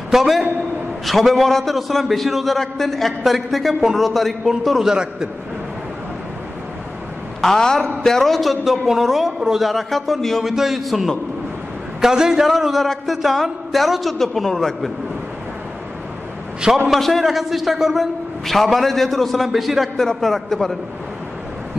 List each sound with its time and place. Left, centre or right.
0.1 s a man's voice: centre
7.4 s a man's voice: centre
10.4 s a man's voice: centre
12.0 s a man's voice: centre
16.9 s a man's voice: centre